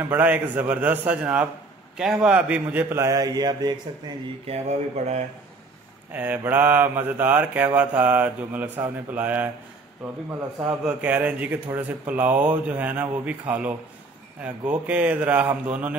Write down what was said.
बड़ा एक ज़बरदस्त सा जनाब कहवा अभी मुझे पिलाया, ये आप देख सकते हैं जी, कहवा भी पड़ा है, बड़ा मज़ेदार कहवा था जो मलिक साहब ने पिलाया है। तो अभी मलिक साहब कह रहे हैं जी कि थोड़े से पुलाव जो है ना वो भी खा लो। गो के ज़रा हम दोनों ने।